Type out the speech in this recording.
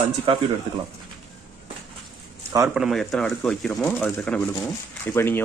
5 காப்பியோட எடுத்துக்கலாம். கார்ப்பை நம்ம எத்தனை அடுக்கு வைக்கிறோமோ அது தக்கன விழுகும். இப்போ நீங்கள்.